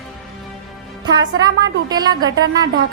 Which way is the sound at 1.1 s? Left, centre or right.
Centre.